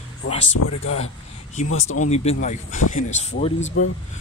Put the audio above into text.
Bro, I swear to God, he must have only been like in his 40s, bro.